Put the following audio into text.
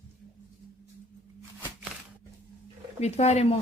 Відваримо.